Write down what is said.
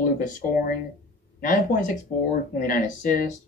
Luka scoring, 9.6 boards, nearly 9 assists.